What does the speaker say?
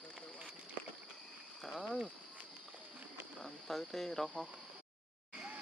ទៅបានទៅទេរហោះ។